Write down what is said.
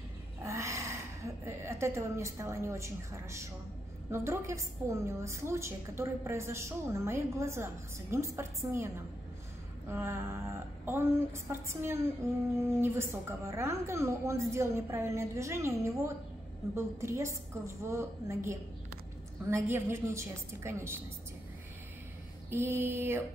От этого мне стало не очень хорошо. Но вдруг я вспомнила случай, который произошел на моих глазах с одним спортсменом. Он спортсмен невысокого ранга, но он сделал неправильное движение, у него был треск в ноге в нижней части конечности. И